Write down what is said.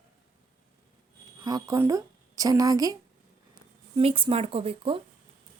ಹಾಕ್ಕೊಂಡು ಚೆನ್ನಾಗಿ ಮಿಕ್ಸ್ ಮಾಡ್ಕೋಬೇಕು.